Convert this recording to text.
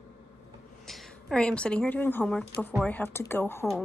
Alright, I'm sitting here doing homework before I have to go home.